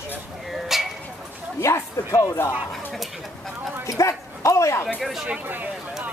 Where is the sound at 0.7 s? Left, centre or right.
Centre.